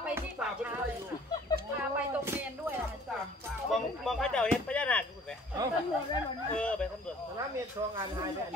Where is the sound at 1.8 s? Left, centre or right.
Centre.